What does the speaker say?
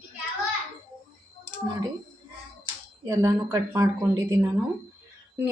ನೋಡಿ, ಎಲ್ಲನೂ ಕಟ್ ಮಾಡ್ಕೊಂಡಿದ್ದೀನಿ ನಾನು.